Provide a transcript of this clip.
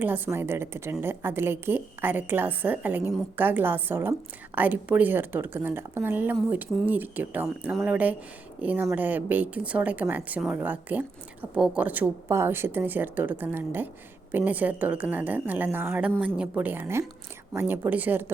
Glass മൈദ എടുത്തിട്ടുണ്ട്. അതിലേക്ക് അര ഗ്ലാസ് അല്ലെങ്കിൽ മുക്കാൽ ഗ്ലാസ്സോളം അരിപ്പൊടി ചേർത്ത് കൊടുക്കുന്നുണ്ട്. അപ്പോൾ നല്ല മൊരിഞ്ഞിരിക്കും കേട്ടോ. നമ്മളിവിടെ ഈ നമ്മുടെ ബേക്കിംഗ് സോഡയൊക്കെ മാക്സിമം ഒഴിവാക്കുക. അപ്പോൾ കുറച്ച് ഉപ്പ് ആവശ്യത്തിന് ചേർത്ത് കൊടുക്കുന്നുണ്ട്. പിന്നെ ചേർത്ത് കൊടുക്കുന്നത് നല്ല നാടൻ മഞ്ഞപ്പൊടിയാണ്. മഞ്ഞപ്പൊടി ചേർത്ത്.